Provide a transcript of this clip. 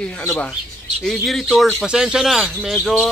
Ano ba? Aviary tour. Pasensya na. Medyo